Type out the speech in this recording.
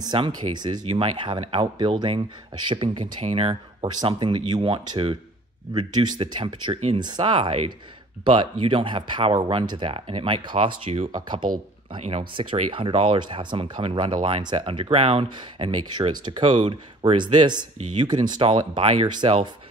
In some cases, you might have an outbuilding, a shipping container, or something that you want to reduce the temperature inside, but you don't have power run to that. And it might cost you a couple, $600 or $800 to have someone come and run the Lineset underground and make sure it's to code. Whereas this, you could install it by yourself.